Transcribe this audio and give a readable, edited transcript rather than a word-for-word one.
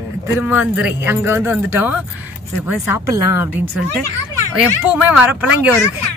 திருமாந்துறை அங்க வந்து வந்துட்டோம். சரி போய் சாப்பிடலாம் அப்படின்னு சொல்லிட்டு எப்பவுமே வரப்பெல்லாம் இங்க ஒரு